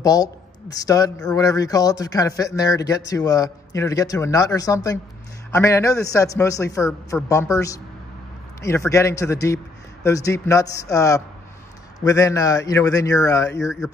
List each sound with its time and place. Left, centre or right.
0.0 s a man's voice: centre